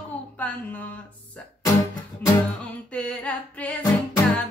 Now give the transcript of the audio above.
Culpa nossa não ter apresentado.